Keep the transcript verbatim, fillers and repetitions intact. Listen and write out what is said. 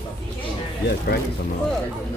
Yeah, crack it somehow.